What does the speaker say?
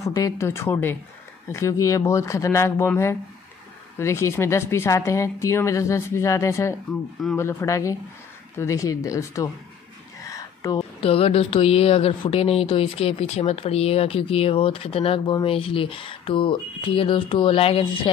फूटे तो छोड़ दे, क्योंकि ये बहुत ख़तरनाक बम है। तो देखिए इसमें 10 पीस आते हैं, तीनों में 10-10 पीस आते हैं सर, मतलब फटाके। तो देखिए दोस्तों, तो अगर दोस्तों ये अगर फूटे नहीं तो इसके पीछे मत पड़िएगा, क्योंकि ये बहुत ख़तरनाक बम है इसलिए। तो ठीक है दोस्तों, like and subscribe.